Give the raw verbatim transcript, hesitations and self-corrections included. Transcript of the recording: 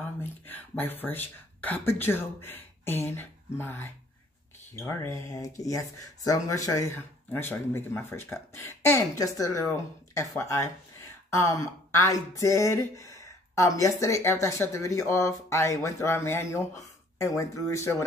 I make my first cup of joe in my Keurig. Yes, so I'm gonna show you. I'm gonna show you making my first cup. And just a little F Y I, um, I did um yesterday after I shut the video off, I went through our manual and went through the show.